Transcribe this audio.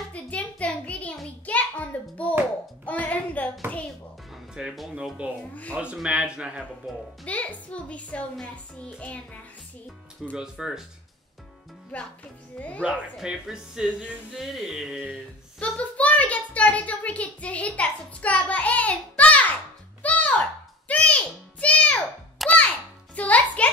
Have to dip the ingredient we get on the bowl, on the table. On the table? No bowl. I'll just imagine I have a bowl. This will be so messy and nasty. Who goes first? Rock, paper, scissors. Rock, paper, scissors it is. But before we get started, don't forget to hit that subscribe button in 5, 4, 3, 2, 1. So let's get